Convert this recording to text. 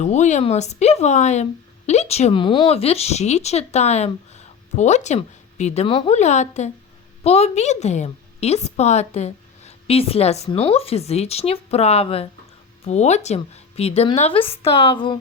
Малюємо, співаємо, лічимо, вірші читаємо. Потім підемо гуляти, пообідаємо і спати. Після сну фізичні вправи. Потім підемо на виставу.